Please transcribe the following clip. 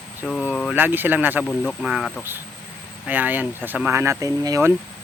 So lagi silang nasa bundok mga katoks. Kaya ayan, sasamahan natin ngayon.